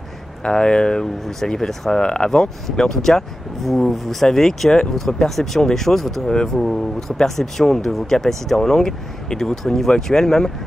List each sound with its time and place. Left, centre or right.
0.4 s speech: left
1.4 s speech: centre